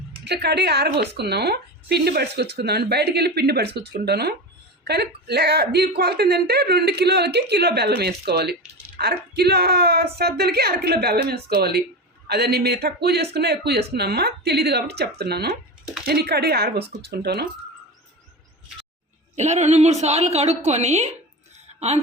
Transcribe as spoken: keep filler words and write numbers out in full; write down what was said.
ఇట్లా కడిగి ఆరబోసుకుందాము, పిండి పడుచుకొచ్చుకుందాం. బయటికి వెళ్ళి పిండి పడుచుకొచ్చుకుంటాను. కానీ దీని కొలత ఏంటంటే రెండు కిలోలకి కిలో బెల్లం వేసుకోవాలి. అర కిలో సద్దలకి అర కిలో బెల్లం వేసుకోవాలి. అదండి, మీరు తక్కువ చేసుకున్నా ఎక్కువ చేసుకున్నామ్మా తెలియదు కాబట్టి చెప్తున్నాను. నేను ఈ కడిగి ఆరబోసుకొచ్చుకుంటాను. ఇలా రెండు మూడు సార్లు కడుక్కొని.